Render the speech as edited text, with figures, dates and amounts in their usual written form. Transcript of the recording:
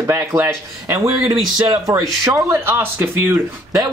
Backlash, and we're going to be set up for a Charlotte Asuka feud that